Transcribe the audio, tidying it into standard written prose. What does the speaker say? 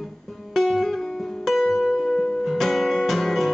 (no speech)